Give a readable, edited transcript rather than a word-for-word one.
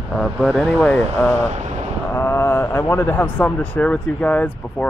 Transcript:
But anyway, I wanted to have some to share with you guys before